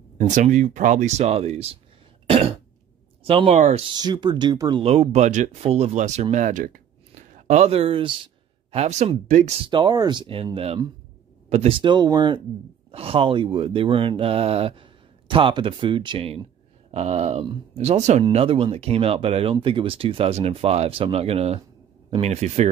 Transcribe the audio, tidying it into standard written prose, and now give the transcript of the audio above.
And some of you probably saw these. Some are super duper low budget, full of lesser magic. Others have some big stars in them, but they still weren't Hollywood. They weren't top of the food chain. There's also another one that came out, but I don't think it was 2005, so I'm not going to... I mean, if you figure